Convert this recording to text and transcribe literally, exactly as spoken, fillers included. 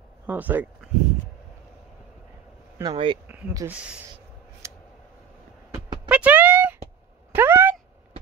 I was like, no wait, just. Butcher! Come on!